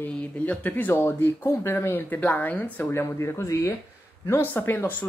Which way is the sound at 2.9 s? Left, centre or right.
Left.